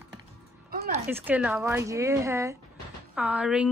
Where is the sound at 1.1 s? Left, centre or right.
Centre.